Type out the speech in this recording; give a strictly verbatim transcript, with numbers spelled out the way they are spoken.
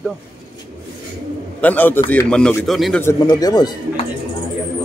Ito. Tanaw ta siyang manok dito. Nindot sa manok diya, boss.